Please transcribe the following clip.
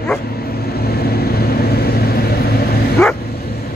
(no speech)